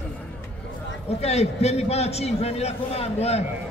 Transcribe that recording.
Ok, fermi qua a 5, mi raccomando, eh.